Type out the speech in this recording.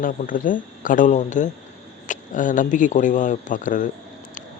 என்ன பண்ணுறது, கடவுளை வந்து நம்பிக்கை குறைவாக பார்க்குறது.